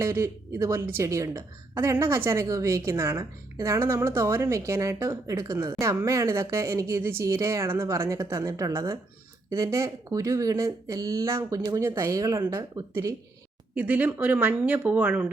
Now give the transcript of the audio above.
ഒരു ഇതുപോലൊരു ചെടിയുണ്ട്. അത് എണ്ണ കാച്ചാനൊക്കെ ഉപയോഗിക്കുന്നതാണ്. ഇതാണ് നമ്മൾ തോരൻ വെക്കാനായിട്ട് എടുക്കുന്നത്. എന്റെ അമ്മയാണ് ഇതൊക്കെ എനിക്ക് ഇത് ചീരയാണെന്ന് പറഞ്ഞൊക്കെ തന്നിട്ടുള്ളത്. ഇതിന്റെ കുരു വീണ് എല്ലാം കുഞ്ഞു കുഞ്ഞു തൈകളുണ്ട് ഒത്തിരി. ഇതിലും ഒരു മഞ്ഞ പൂവാണ്.